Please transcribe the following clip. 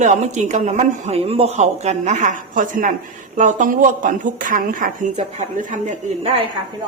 แล้วมากินกับน้ำมันหอยมันบ่เข้ากันนะคะ เพราะฉะนั้นเราต้องลวกก่อนทุกครั้งค่ะ ถึงจะผัดหรือทำอย่างอื่นได้ค่ะพี่น้อง